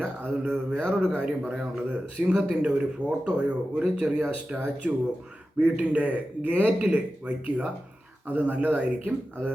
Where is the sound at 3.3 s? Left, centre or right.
Right.